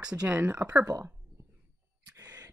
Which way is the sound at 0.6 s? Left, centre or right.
Right.